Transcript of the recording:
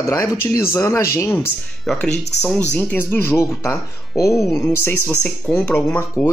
Drive utilizando as gems. Eu acredito que são os itens do jogo, tá? Ou não sei se você compra alguma coisa.